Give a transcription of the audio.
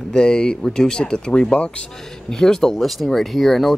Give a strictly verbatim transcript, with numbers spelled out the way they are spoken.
They reduced it to three bucks. And here's the listing right here. I know